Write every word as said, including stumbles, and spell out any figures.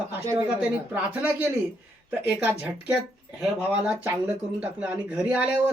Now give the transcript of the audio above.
पास्टरला त्यांनी प्रार्थना केली तर एका झटक्यात ह्या भावाला चांगलं करून टाकलं आणि घरी आल्यावर.